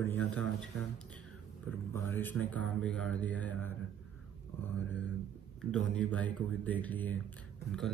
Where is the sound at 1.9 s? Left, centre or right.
Centre.